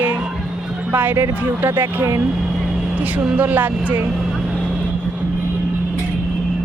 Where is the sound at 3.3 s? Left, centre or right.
Right.